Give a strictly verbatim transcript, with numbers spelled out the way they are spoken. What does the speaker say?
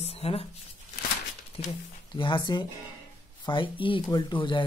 है ना, ठीक है। तो यहाँ से phi E equal to हो जाएगा।